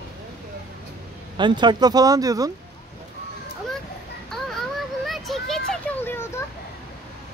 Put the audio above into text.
Hani takla falan diyordun. Ama bunlar çeke çeke oluyordu.